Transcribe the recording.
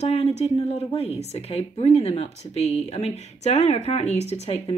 Diana did in a lot of ways, okay, bringing them up to be, I mean, Diana apparently used to take them